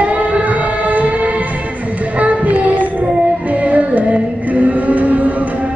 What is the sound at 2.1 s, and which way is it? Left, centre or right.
Child singing, right.